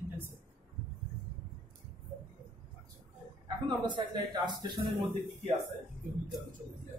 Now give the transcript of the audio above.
এখন আমরা স্যাটেলাইট আর্থ স্টেশনের মধ্যে কি কি আছে।